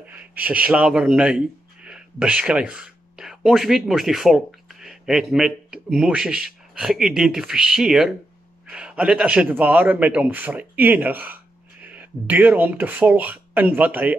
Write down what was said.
se slawerny beskryf. Ons weet mos die volk het met Moses geïdentifiseer. Hulle het as het ware met hom verenig deur hom te volg in wat hy